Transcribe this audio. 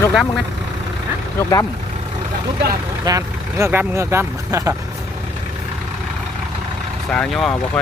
ยกดำมั้งนะ ยกดำ ลูกดำ งานเงือกดำเงือกดำ สายย่อบ่ค่อย